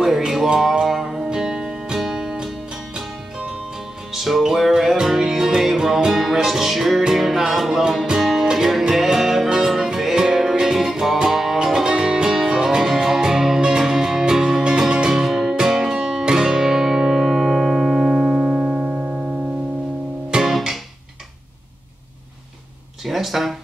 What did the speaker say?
Where you are. So wherever you may roam, rest assured you're not alone. You're never very far from home. See you next time.